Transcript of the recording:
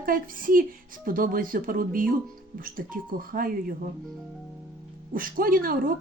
Як всі, сподобаюся Парубію, бо ж таки кохаю його. У школі на урок.